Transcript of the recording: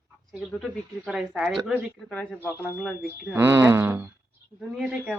সেগুলো দুটো বিক্রি করা হয়েছে, আর এগুলো বিক্রি করা হয়েছে, বকনাগুলো আর বিক্রি হয়। দুনিয়াটা কেমন।